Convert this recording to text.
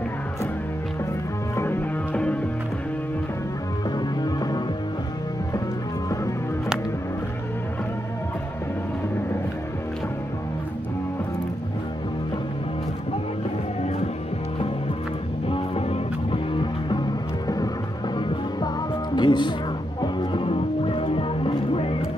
Geese.